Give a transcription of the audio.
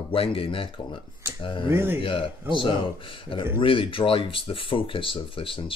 Wenge neck on it. Really? Yeah. Oh, so, wow. And it really drives the focus of this instrument.